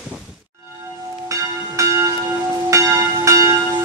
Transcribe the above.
(no speech)